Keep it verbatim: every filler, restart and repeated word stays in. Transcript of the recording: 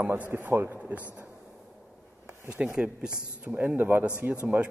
Damals gefolgt ist. Ich denke, bis zum Ende war das hier zum Beispiel.